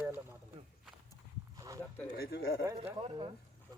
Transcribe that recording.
రైతుగా.